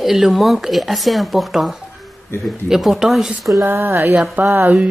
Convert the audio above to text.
Le manque est assez important. Effectivement. Et pourtant, jusque-là, il n'y a pas eu.